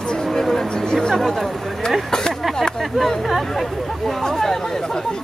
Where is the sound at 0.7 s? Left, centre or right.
Left.